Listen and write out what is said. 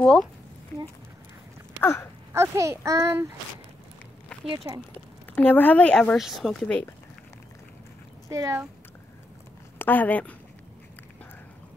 Cool. Yeah. Okay, your turn. Never have I ever smoked a vape. Ditto. I haven't.